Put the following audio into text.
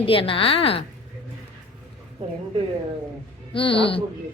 ரெண்டு. ம்.